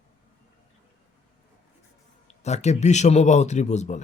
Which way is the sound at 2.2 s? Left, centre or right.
Left.